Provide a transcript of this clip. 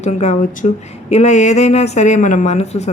కావచ్చు, ఇలా ఏదైనా సరే మన మనసు.